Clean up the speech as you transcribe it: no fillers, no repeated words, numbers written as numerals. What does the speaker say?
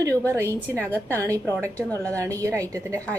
രൂപ റേഞ്ചിനകത്താണ് ഈ പ്രോഡക്റ്റ് എന്നുള്ളതാണ് ഈ ഒരു ഐറ്റത്തിന്റെ.